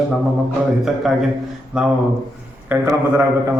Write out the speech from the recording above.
ನಮ್ಮ ಮಕ್ಕಳ ಹಿತಕ್ಕಾಗಿ ನಾವು ಕಂಕಣಬದ್ಧರಾಗಬೇಕನ್ನೋ.